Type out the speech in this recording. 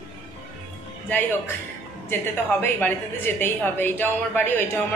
যাই হোক, যেতে তো হবেই, বাড়িতে তো যেতেই হবে। এইটাও আমার বাড়ি, ওইটাও আমার।